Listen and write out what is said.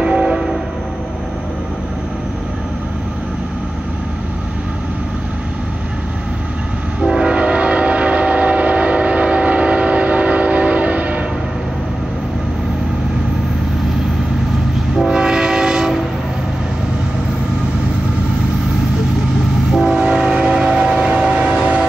(no speech)